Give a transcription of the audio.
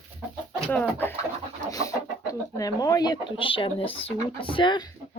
Так, тут немає, тут ще несуться.